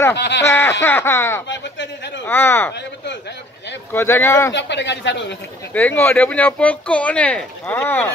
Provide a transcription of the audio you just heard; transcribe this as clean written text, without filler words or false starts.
Betul dia Sarul. Ha. Saya betul. Saya Kau jangan dapat dengan Haji Sarul. Tengok dia punya pokok ni. Ha.